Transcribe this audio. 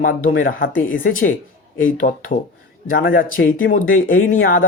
মাধ্যমের হাতে এসেছে এই তথ্য। জানা যাচ্ছে ইতিমধ্যেই এই নিয়ে।